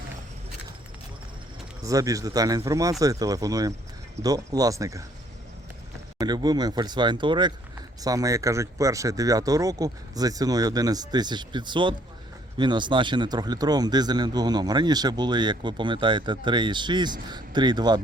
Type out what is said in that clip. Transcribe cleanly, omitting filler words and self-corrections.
За більш детальною інформацією телефонуємо до власника. Любимий Volkswagen Touareg, саме, як кажуть, перший 9 року за ціною 11 500. Він оснащений трьохлітровим дизельним двигуном. Раніше були, як ви пам'ятаєте, 3,6, 3,2.